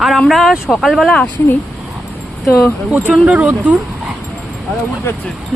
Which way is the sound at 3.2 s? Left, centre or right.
Centre.